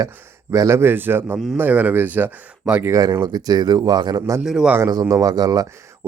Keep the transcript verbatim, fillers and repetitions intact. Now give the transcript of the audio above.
വില പേശുക, നന്നായി വില പേശുക, ബാക്കി കാര്യങ്ങളൊക്കെ ചെയ്ത് വാഹനം, നല്ലൊരു വാഹനം സ്വന്തമാക്കാനുള്ള.